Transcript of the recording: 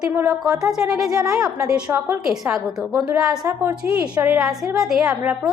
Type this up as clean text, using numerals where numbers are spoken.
ভক্তিমূলক কথা চ্যানেলে জানাই আপনাদের সকলকে স্বাগত। বন্ধুরা, আশা করছি ঈশ্বরের আশীর্বাদে আমরা।